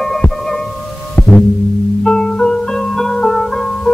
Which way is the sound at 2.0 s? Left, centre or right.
Centre.